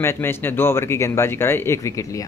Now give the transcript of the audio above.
Match में इसने 2 over की गेंदबाजी कराई, 1 विकेट लिया।